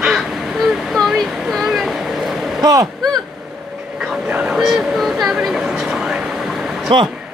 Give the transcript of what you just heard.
Mommy, mommy. Huh. Okay, calm down, Alice. What's happening? Everything's fine. Huh.